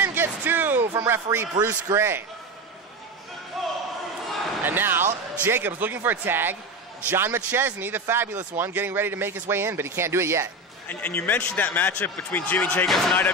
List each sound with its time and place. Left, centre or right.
0.0 s a sound: centre
1.6 s speech: centre
4.6 s speech: centre
10.9 s a man's voice: centre